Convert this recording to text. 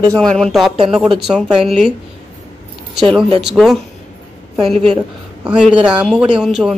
And మనం top 10లో కూడా వచ్చాం ఫైనలీ. చలో let's go. Finally వేరు. వీడి దగ్గర యామో కూడా ఏముంది చూడండి.